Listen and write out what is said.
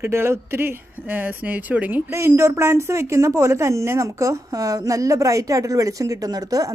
ഓർക്കിഡുകളെ ഒത്തിരി സ്നേഹിച്ചു തുടങ്ങി. ഇവിടെ ഇൻഡോർ പ്ലാന്റ്സ് വെക്കുന്ന പോലെ തന്നെ നമുക്ക് നല്ല ബ്രൈറ്റ് ആയിട്ടുള്ള വെളിച്ചം കിട്ടുന്നിടത്ത്.